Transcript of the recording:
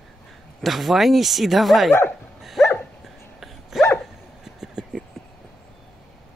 Давай, неси, давай.